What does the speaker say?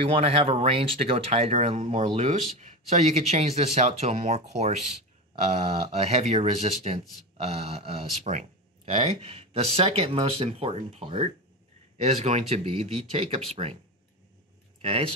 We want to have a range to go tighter and more loose. So you could change this out to a more coarse, a heavier resistance spring, okay? The second most important part is going to be the takeup spring. Okay, so